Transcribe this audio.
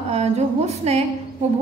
जो हुस्न है वो।